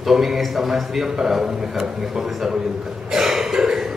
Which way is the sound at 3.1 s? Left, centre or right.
Centre.